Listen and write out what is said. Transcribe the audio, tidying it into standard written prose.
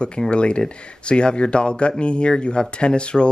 Cooking related. So you have your dal ghugni here, you have tennis roll.